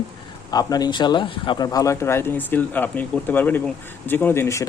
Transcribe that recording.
আপনার ইনশাল্লাহ আপনার ভালো একটা রাইটিং স্কিল আপনি করতে পারবেন এবং যে কোনো জিনিস সেটা।